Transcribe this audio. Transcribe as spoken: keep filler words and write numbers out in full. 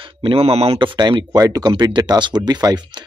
Minimum amount of time required to complete the task would be five.